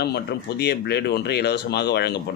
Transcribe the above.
மற்றும் புதிய பிளேடு ஒன்று இலவசமாக வழங்கப்படும்.